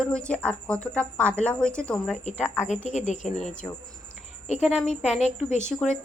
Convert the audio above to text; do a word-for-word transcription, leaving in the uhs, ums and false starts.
হয়েছে আর কতটা পাতলা হয়েছে তোমরা এটা আগে থেকে দেখে নিয়েছো। এখানে আমি প্যানে একটু বেশি করে।